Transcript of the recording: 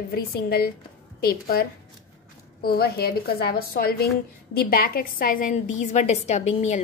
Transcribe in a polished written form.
Every single paper over here because I was solving the back exercise and these were disturbing me a